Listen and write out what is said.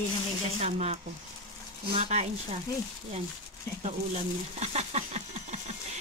May kasama ako. Kumakain siya. Yan. Ito ulam niya.